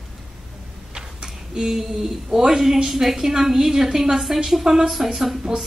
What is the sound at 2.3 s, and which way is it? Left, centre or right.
A woman's voice, centre.